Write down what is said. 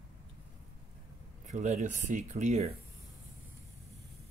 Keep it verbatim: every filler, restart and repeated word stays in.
To let you see clear.